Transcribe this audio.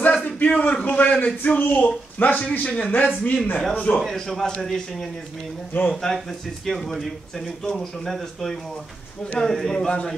Розвести пів Верховини, цілу. Наше рішення незмінне. Все. Я розумію, що ваше рішення незмінне, Ну. так як від сільських голів. Це не в тому, що ми вистоїмо Івана.